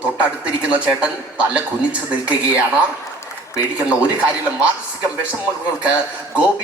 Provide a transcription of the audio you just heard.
തൊട്ടടുത്തിരിക്കുന്ന ചേട്ടൻ തല കുനിച്ചു നിൽക്കുകയാണ്. പേടിക്കുന്ന ഒരു കാര്യമില്ല. മാനസിക വിഷമങ്ങൾക്ക് ഗോപി.